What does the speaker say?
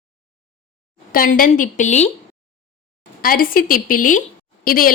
கண்டந்திப்பிலி, அரிசி திப்பிலி. இது.